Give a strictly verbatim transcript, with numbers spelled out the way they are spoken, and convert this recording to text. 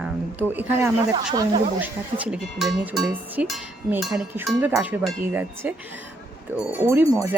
তো এখানে আমরা দেখো সবাই মিলে বসে আছি, ছেলেকে তুলে নিয়ে চলে এসেছি। মেয়ে এখানে কি সুন্দর কাসর বাজিয়ে যাচ্ছে, তো ওরই মজা।